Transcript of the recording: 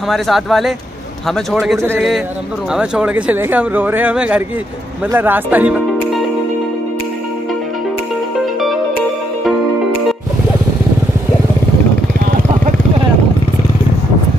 हमारे साथ वाले हमें छोड़ के चले गए, हमें छोड़ के चले गए, हम रो रहे हैं, हमें घर की मतलब रास्ता नहीं।